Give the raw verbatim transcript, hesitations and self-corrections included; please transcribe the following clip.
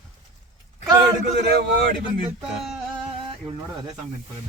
ಕಾಡು ಕುದುರೆ ಓಡಿ ಬಂದಿತ್ತ. ಇವಳು ನೋಡೋದು ಅದೇ ಸಾಂಗ್ ನೆನಪಾಗುತ್ತೆ.